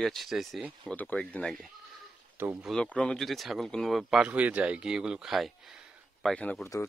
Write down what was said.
ছিটাইছি গত কয়েকদিন আগে। তো ভুলক্রমে যদি ছাগল কোনোভাবে পার হয়ে যায়, গিয়ে এগুলো খায়, পায়খানা করতেও।